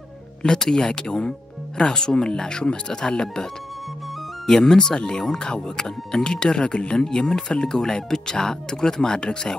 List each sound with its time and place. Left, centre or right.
0.4 s speech: centre
4.5 s speech: centre